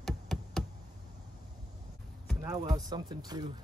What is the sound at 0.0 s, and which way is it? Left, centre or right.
Knock, centre.